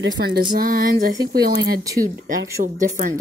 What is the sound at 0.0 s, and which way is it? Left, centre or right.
A woman's voice, right.